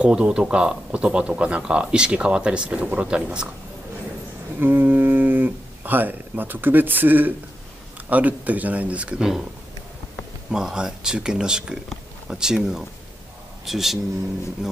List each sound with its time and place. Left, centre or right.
0.0 s speech: centre
4.6 s speech: right
10.5 s speech: centre